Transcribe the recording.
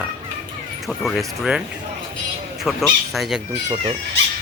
ছোট রেস্টুরেন্ট, ছোট সাইজ, একদম ছোট।